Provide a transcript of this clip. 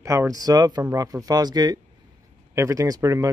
Powered sub from Rockford Fosgate. Everything is pretty much